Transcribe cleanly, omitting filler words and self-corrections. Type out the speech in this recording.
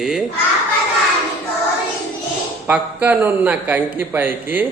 పక్కనున్న కంకిపైకి.